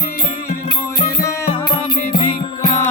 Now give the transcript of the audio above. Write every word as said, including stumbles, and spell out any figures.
নই রে আমি ভিক্ষা।